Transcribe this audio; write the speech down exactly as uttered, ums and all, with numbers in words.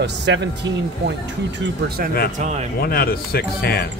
seventeen point two two percent of the time. One out of six hands.